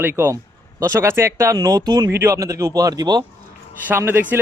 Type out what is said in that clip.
আলাইকুম দর্শক, আজকে একটা নতুন ভিডিও আপনাদেরকে উপহার দিব। সামনে দেখছিলেন।